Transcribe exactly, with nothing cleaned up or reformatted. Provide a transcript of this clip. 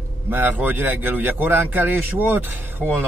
Mert hogy reggel ugye koránkelés volt, holnap.